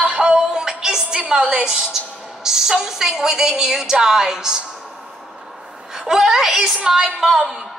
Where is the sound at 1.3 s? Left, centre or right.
Centre.